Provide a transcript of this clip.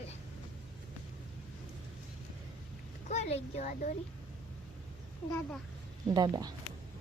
કોઈ લઈ ગયો આ દોરી? દાદા. દાદા.